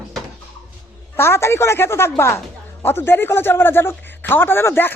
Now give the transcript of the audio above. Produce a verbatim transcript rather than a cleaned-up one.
তাড়াতাড়ি করে খেতে থাকবা, অত দেরি করলে চলবে না, যেন খাওয়াটা যেন দেখা।